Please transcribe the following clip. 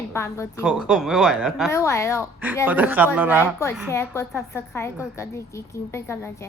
ปาล์มตัวจริง เขาไม่ไหวแล้วนะ ไม่ไหวหรอก อย่าลืม เขาจะคัดแล้วนะ กดไลค์กดแชร์ กด subscribe กดกระดิ่งกิ๊งๆเป็นกำลังใจ